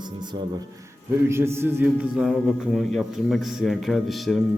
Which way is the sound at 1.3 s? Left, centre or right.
Centre.